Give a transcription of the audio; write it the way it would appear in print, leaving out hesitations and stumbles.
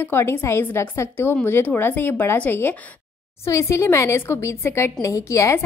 According size रख सकते हो। मुझे थोड़ा सा ये बड़ा चाहिए, सो इसीलिए मैंने इसको बीच से कट नहीं किया है।